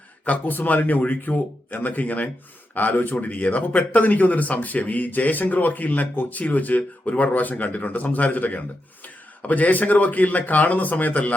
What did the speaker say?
കക്കൂസ് മാലിന്യം ഒഴിക്കുമോ എന്നൊക്കെ ഇങ്ങനെ ആലോചിച്ചുകൊണ്ടിരിക്കുകയായിരുന്നു. അപ്പൊ പെട്ടെന്ന് എനിക്ക് വന്നൊരു സംശയം, ഈ ജയശങ്കർ വക്കീലിനെ കൊച്ചിയിൽ വെച്ച് ഒരുപാട് പ്രാവശ്യം കണ്ടിട്ടുണ്ട്, സംസാരിച്ചിട്ടൊക്കെ ഉണ്ട്. അപ്പൊ ജയശങ്കർ വക്കീലിനെ കാണുന്ന സമയത്തെല്ലാം